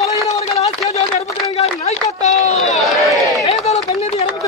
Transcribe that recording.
బలహీన వర్గాల ఆశాజ్యోతి యరపతినేని గారి నాయకత్వం, పేదల పెన్నిధి.